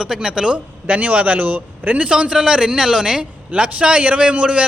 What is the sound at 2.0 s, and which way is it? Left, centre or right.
A man's voice, right.